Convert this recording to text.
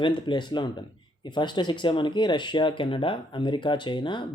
7th ప్లేస్లో ఉంటుంది. ఈ ఫస్ట్ 6 మనకి Russia, Canada, America, China,